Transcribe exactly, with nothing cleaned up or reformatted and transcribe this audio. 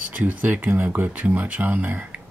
It's too thick and I've got too much on there.